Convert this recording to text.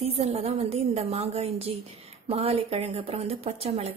சீசனில் தான் வந்து இந்த மாங்காய், இஞ்சி, மாவாழைக்கிழங்கு, அப்புறம் வந்து பச்சை மிளகு.